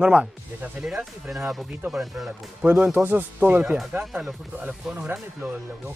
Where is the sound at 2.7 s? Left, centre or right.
Right.